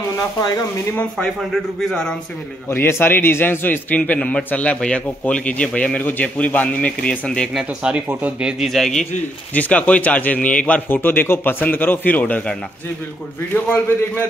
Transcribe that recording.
मुनाफा आएगा, minimum 500 rupees आराम से मिलेगा। और ये सारी डिजाइन जो स्क्रीन पे नंबर चल रहा है, भैया को कॉल कीजिए, भैया मेरे को जयपुरी बांधनी में क्रिएशन देखना है, तो सारी फोटो भेज दी जाएगी, जिसका कोई चार्जेस नहीं है। एक बार फोटो देखो, पसंद करो, फिर ऑर्डर करना। जी बिल्कुल, वीडियो कॉल पे देखना है।